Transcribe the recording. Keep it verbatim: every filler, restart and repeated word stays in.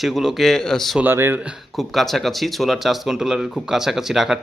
সেগুলোকে সোলারের খুব কাছাকাছি, সোলার চার্জ কন্ট্রোলারের খুব কাছাকাছি রাখার।